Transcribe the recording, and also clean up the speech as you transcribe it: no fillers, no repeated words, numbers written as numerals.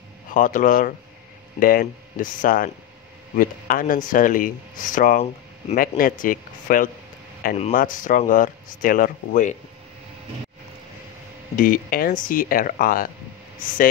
hotter than the Sun, with unusually strong magnetic field and much stronger stellar wind. The NCRI.